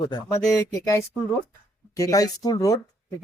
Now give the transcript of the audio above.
কোথায়? আমাদের কেকা school road. কেকা school road.